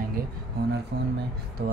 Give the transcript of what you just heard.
आएंगे honour phone में। तो।